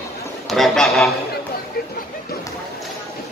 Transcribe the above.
Rabaka.